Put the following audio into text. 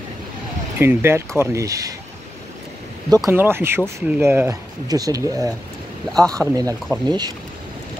Une belle corniche. دوك نروح نشوف الجزء الآخر من الكورنيش.